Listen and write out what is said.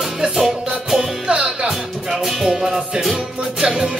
でそんなこんなが部下を困らせる無茶ぶり。